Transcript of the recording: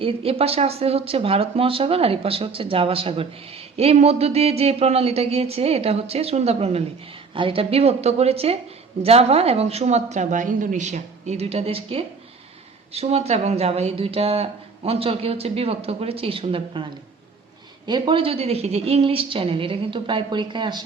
এ পাশে আছে হচ্ছে ভারত মহাসাগর আর এ পাশে হচ্ছে জাভা সাগর। এই মধ্য দিয়ে যে প্রণালীটা গিয়েছে এটা হচ্ছে সুন্দা প্রণালী, আর এটা বিভক্ত করেছে জাভা এবং সুমাত্রা বা ইন্দোনেশিয়া, এই দুইটা দেশকে, সুমাত্রা এবং জাভা এই দুইটা অঞ্চলকে হচ্ছে বিভক্ত করেছে এই সুন্দা প্রণালী। এরপরে যদি দেখি যে ইংলিশ চ্যানেল, এটা কিন্তু প্রায় পরীক্ষায় আসে।